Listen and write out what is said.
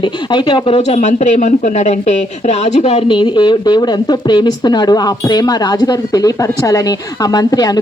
అయితే ఒకరోజు ఆ మంత్రి ఏమనుకున్నాడంటే, రాజుగారిని దేవుడు ఎంతో ప్రేమిస్తున్నాడు, ఆ ప్రేమ రాజుగారికి తెలియపరచాలని ఆ మంత్రి.